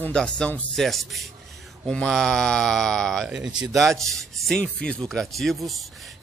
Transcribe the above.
Fundação CESP, uma entidade sem fins lucrativos.